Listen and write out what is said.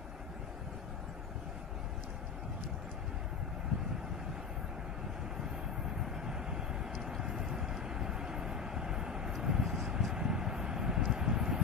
(no speech)